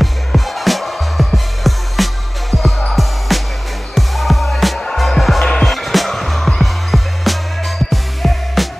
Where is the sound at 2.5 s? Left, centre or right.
Left.